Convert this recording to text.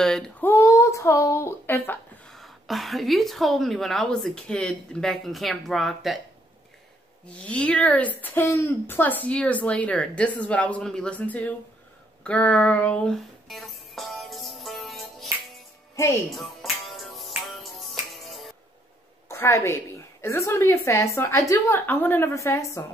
Who told, if you told me when I was a kid back in Camp Rock that years, 10 plus years later, this is what I was going to be listening to, girl. Hey, Cry Baby. Is this going to be a fast song? I want another fast song.